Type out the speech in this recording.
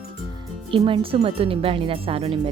ಈ ಮೆಣಸು ಮತ್ತು ನಿಂಬೆಹಣ್ಣಿನ ಸಾರು.